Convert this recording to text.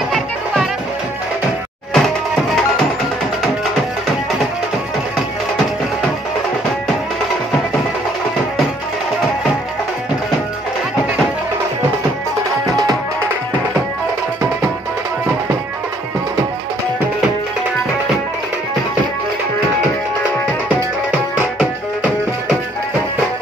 करके दोबारा।